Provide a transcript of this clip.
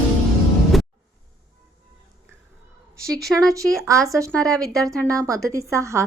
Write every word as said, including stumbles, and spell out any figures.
शिक्षणाची आस असणाऱ्या विद्यार्थ्यांना मदतीचा हात.